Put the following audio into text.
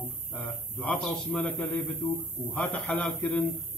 dua Tawusî Meleke lê bit û hate helal kirin.